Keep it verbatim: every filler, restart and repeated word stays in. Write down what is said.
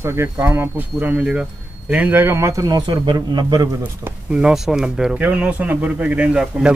के काम आपको पूरा मिलेगा। रेंज आएगा मात्र नौ सौ नब्बे रुपये दोस्तों, नौ सौ नब्बे रुपये, केवल नौ सौ नब्बे रुपये की रेंज आपको।